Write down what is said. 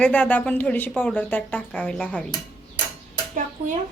अरे दादा, आपण थोडीशी पावडर त्यात टाकायला हवी. टाकूया.